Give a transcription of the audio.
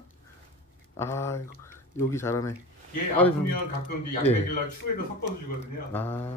아, 여기 잘하네. 얘 아프면 가끔 이제 약 먹이려고 추에도 섞어서 주거든요. 아.